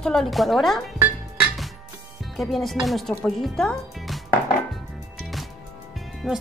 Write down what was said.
La licuadora, que viene siendo nuestro pollito.